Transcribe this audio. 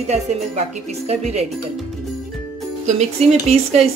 तरह से मैं बाकी पीस कर भी रेडी कर लेती हूँ। तो मिक्सी में पीस कर इस